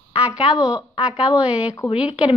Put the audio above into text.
Acabo de descubrir que el